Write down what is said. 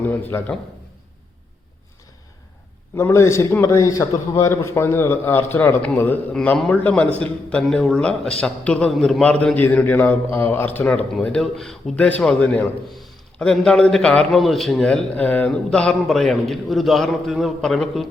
മനസ്സിലാക്കാം. നമ്മൾ ശരിക്കും പറഞ്ഞാൽ ഈ ശത്രുസംഹാര പുഷ്പാഞ്ജലി അർച്ചന നടത്തുന്നത് നമ്മളുടെ മനസ്സിൽ തന്നെയുള്ള ശത്രുത നിർമ്മാർജ്ജനം ചെയ്യുന്നതിന് വേണ്ടിയാണ് ആ അർച്ചന നടത്തുന്നത്. അതിന്റെ ഉദ്ദേശം അത് തന്നെയാണ്. അതെന്താണ് ഇതിന്റെ കാരണമെന്ന് വെച്ച് കഴിഞ്ഞാൽ, ഉദാഹരണം പറയുകയാണെങ്കിൽ, ഒരു ഉദാഹരണത്തിൽ നിന്ന് പറയുമ്പോൾ